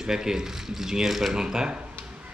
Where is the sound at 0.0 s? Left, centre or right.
Centre.